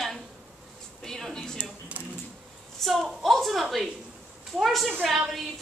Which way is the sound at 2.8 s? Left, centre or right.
Centre.